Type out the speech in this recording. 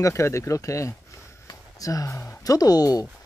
생각해야 돼. 그렇게. 자, 저도.